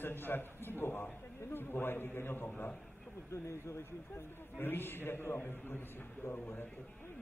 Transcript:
Sunshine Kipora. Kipora était gagnante en bas. Vous donner les origines. Mais oui, je suis d'accord, mais vous connaissez le gars ou à la tête.